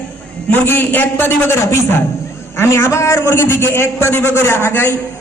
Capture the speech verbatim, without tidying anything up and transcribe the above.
মুরগি এক পা দিব করে পিছায়। আমি আবার মুরগির দিকে এক পা দিব করে আগাই।